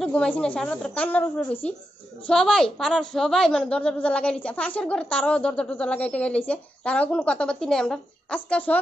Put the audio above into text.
ঘুমাইছি না, সারা রাত্র কান্নার উপরে রয়েছি। সবাই পাড়ার সবাই মানে দরজা টরজা লাগাই লিছে, পাশের ঘরে তারাও দরজা টরজা লাগাই টাগাই লিছে, তারাও কোনো কথাবার্তা নেই। আমরা আজকে সব।